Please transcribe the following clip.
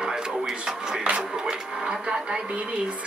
I've always been overweight. I've got diabetes.